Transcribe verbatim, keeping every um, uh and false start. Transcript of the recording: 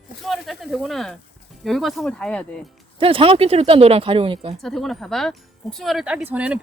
복숭아를 딸 땐 대건아 열과 성을 다해야 돼. 그냥 장갑 낀 채로 따 너랑 가려우니까. 자, 대건아 봐봐. 복숭아를 따기 전에는.